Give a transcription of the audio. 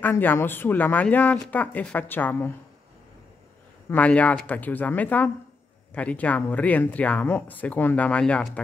Andiamo sulla maglia alta e facciamo maglia alta chiusa a metà, carichiamo, rientriamo, seconda maglia alta.